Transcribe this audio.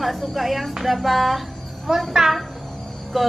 Nggak suka yang seberapa Muntah.